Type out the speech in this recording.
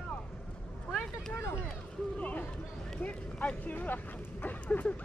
Where's the turtle? Arturo.